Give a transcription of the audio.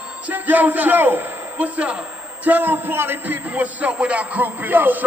Yo, Joe. What's up? Tell them party people what's up with our group. Yo,